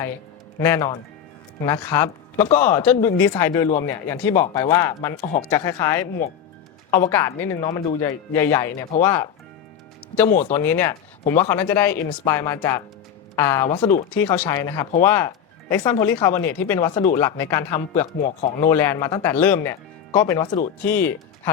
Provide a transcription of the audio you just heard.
แน่นอน นะครับ แล้วก็เจ้าดีไซน์โดยรวมเนี่ยอย่างที่บอกไปว่ามันออกจะคล้ายๆ หมวก อวกาศนิดนึงเนาะมันดูใหญ่ๆเนี่ยเพราะว่า เจ้าหมวกตัวนี้เนี่ยผมว่าเขาน่าจะได้inspire มาจาก วัสดุที่เขาใช้นะครับ เพราะว่า Lexan Polycarbonate ที่เป็นวัสดุหลักในการทำเปลือกหมวกของโนแลนมาตั้งแต่เริ่มเนี่ยก็เป็นวัสดุที่ทาง